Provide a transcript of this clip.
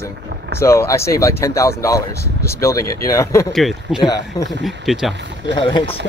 So I saved like $10,000 just building it. Good. Yeah. Good job. Yeah, thanks.